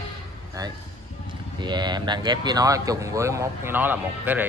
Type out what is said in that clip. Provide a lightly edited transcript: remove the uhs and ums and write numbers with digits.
Đấy. Thì em đang ghép với nó chung với nó là một cái.